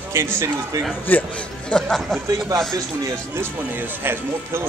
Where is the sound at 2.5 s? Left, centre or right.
Right.